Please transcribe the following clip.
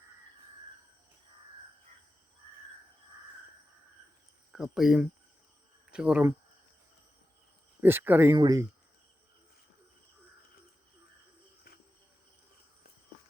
കപ്പയും ചോറും ഫിഷ് കറിയും കൂടി.